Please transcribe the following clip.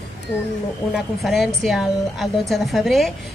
Una conferència el 12 de febrer.